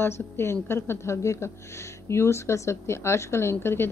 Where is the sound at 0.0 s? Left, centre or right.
Left.